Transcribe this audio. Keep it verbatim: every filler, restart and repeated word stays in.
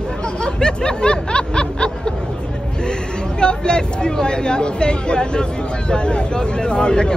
God bless you, my dear. Thank you. I love you too, darling. God bless you.